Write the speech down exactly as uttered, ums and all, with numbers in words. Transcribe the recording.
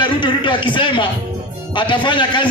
Ruto, Ruto akisema atafanya kazi.